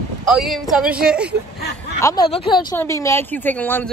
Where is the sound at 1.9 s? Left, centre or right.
Centre.